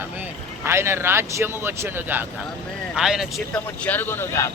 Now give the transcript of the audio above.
ఆయన రాజ్యము వచ్చునుగాక. ఆయన చిత్తము జరుగునుగాక.